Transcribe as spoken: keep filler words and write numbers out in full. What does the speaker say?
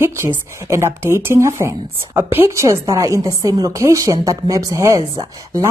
Pictures and updating her fans. Uh, Pictures that are in the same location that Maps has.